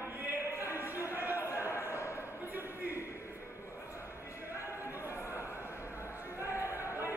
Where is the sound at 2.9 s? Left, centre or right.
Left.